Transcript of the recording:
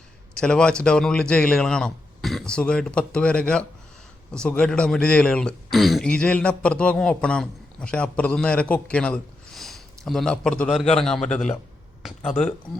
ചില വാച്ച് ടവറിനുള്ളിൽ ജയിലുകൾ കാണാം. സുഖമായിട്ട് 10 പേരൊക്കെ സുഖമായിട്ട് ഇടാൻ പറ്റിയ ജയിലുകളുണ്ട്. ഈ ജയിലിന്റെ അപ്പുറത്ത് ഭാഗം ഓപ്പണാണ്, പക്ഷേ അപ്പുറത്ത് നേരെ കൊക്കയാണത്. അതുകൊണ്ട് അപ്പുറത്തോട്ട് ആർക്കും ഇറങ്ങാൻ പറ്റത്തില്ല. അത്.